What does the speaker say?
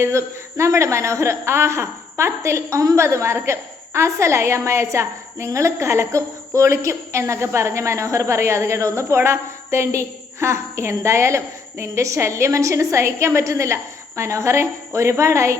നമ്മുടെ മനോഹർ ആഹാ 10-ൽ 9 മാർക്ക്, അസലായി അമ്മായച്ച, നിങ്ങൾ കലക്കും പൊളിക്കും എന്നൊക്കെ പറഞ്ഞ് മനോഹർ പറയും. അത് കേട്ടോ, ഒന്ന് പോടാ തെണ്ടി, ഹാ എന്തായാലും നിന്റെ ശല്യം മനുഷ്യന് സഹിക്കാൻ പറ്റുന്നില്ല മനോഹറെ, ഒരുപാടായി.